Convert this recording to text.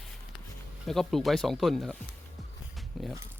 แล้วก็ปลูกไว้2ต้นนะครับ นี่ครับ